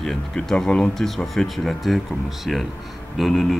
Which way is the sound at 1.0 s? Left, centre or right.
Centre.